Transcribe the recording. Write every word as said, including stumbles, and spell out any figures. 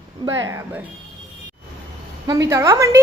બરાબર. મમ્મી તળવા માંડી.